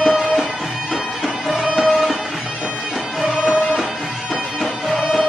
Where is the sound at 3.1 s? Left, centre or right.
Centre.